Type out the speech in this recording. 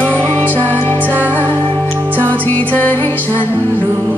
รู้จักเธอ เท่าที่เธอให้ฉันรู้